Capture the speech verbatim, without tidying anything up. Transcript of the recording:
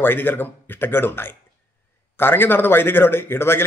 വൈദികർക്കും ഇഷ്ടക്കേടുണ്ടായി. കറങ്ങി നടന്ന വൈദികരോട് ഇടവകയിൽ.